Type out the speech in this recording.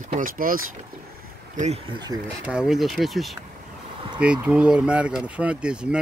Crossbars. Okay, that's your power window switches. Okay, dual automatic on the front. There's the